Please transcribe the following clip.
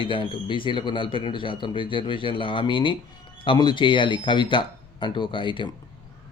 అంటూ బీసీలకు 42% రిజర్వేషన్ల హామీని అమలు చేయాలి కవిత అంటూ ఒక ఐటెం.